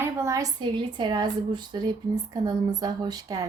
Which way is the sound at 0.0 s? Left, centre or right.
Centre.